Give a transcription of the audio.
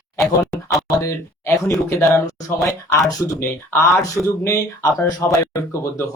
এখন আমাদের এখনই রুখে দাঁড়ানোর সময়, আর সুযোগ নেই, আর সুযোগ নেই। আপনারা সবাই ঐক্যবদ্ধ।